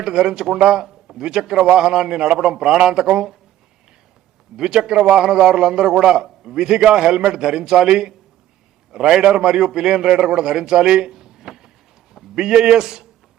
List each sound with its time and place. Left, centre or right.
0.0 s a man's voice: centre
4.5 s a man's voice: centre